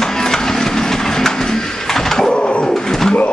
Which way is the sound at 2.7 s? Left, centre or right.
Centre.